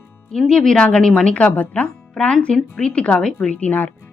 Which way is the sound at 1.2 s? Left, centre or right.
Left.